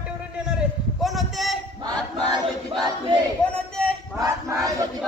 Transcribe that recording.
वाटेवरून नेणारे कोण होते? महात्मा ज्योतिबा फुले. कोण होते? महात्मा ज्योतिबा.